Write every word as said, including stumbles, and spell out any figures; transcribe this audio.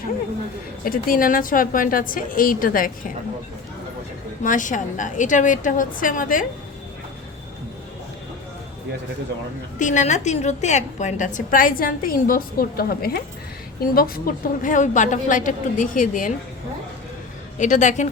এটা তিন আনা ছয় পয়েন্ট আছে। এইটা দেখেন, মাশাআল্লাহ। এটার ওয়েটটা হচ্ছে আমাদের তিন আনা তিন রত্তি এক পয়েন্ট আছে। প্রাইস জানতে ইনবক্স করতে হবে, হ্যাঁ, ইনবক্স করতে হবে। ভাই, ওই বাটারফ্লাইটা একটু দেখিয়ে দেন। এটা দেখেন।